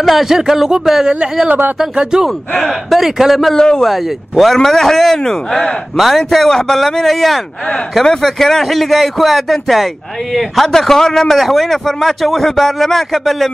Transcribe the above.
Aryaadhaha shirka lagu beegay 26-ka Juun beri kale ma loo waayey? Waar madaxdeennu maalintay wax ballaminayaan kama fekeraan xilliga ay ku aadan tahay. Hadda ka horna madaxweyne Farmaajo wuxuu baarlamaanka.